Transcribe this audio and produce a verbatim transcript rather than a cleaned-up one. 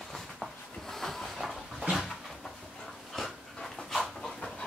(no speech)